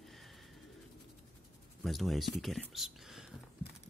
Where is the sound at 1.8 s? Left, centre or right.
Centre.